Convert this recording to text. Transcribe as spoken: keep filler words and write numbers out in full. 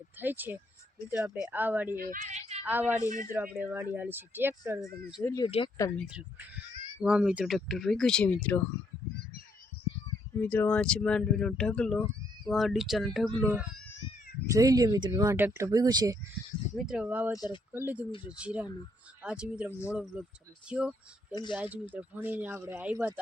થઈ છે મિત્રો. આપણે આ વાડીએ આ વાડી મિત્રો આપણે વાડી હાલી છે ટ્રેક્ટર, તમે જોઈ લ્યો ટ્રેક્ટર મિત્રો. વાહ મિત્રો, ટ્રેક્ટર ભેગું છે મિત્રો. મિત્રો, વાં છે માંડવીનો ઢગલો, વાં ડૂચાનો ઢગલો, જોઈ લ્યો મિત્રો. વાં ટ્રેક્ટર ભેગું છે મિત્રો. વાવેતર કરી લીધું મિત્રો જીરાનું. આજે મિત્રો મોડો બ્લોગ ચાલુ થયો, કેમ કે આજે મિત્રો ભણીને આપણે આવ્યા હતા.